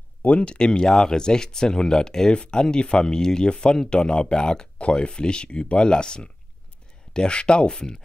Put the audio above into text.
Und im Jahre 1611 an die Familie von Donnerberg käuflich überlassen. Der Staufen.